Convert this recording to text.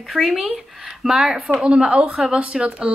Creamy. Maar voor onder mijn ogen was die wat